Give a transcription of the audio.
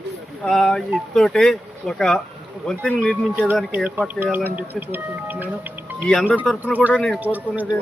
ఇతోటి ఒక వంతెన నిర్మించేదానికి ఏర్పాటు చేయాలని చెప్పి కోరుకుంటున్నాను. ఈ అందరి తరఫున కూడా నేను కోరుకునేది.